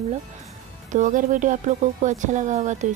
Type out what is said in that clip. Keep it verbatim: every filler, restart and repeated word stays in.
हम लोग। तो अगर वीडियो आप लोगों को अच्छा लगा होगा तो।